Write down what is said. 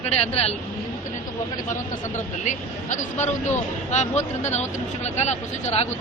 ಅಂದ್ರೆ ಅಲ್ಲಿ ನಿಂತು ನಿಂತು ಹೊರಗಡೆ ಬರುವಂಥ ಸಂದರ್ಭದಲ್ಲಿ ಅದು ಸುಮಾರು ಒಂದು 30ರಿಂದ 40 ನಿಮಿಷಗಳ ಕಾಲ ಪ್ರೊಸೀಜರ್ ಆಗುತ್ತೆ.